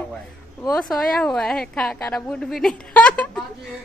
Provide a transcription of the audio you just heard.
वो सोया हुआ है, खा कर अब उठ भी नहीं रहा।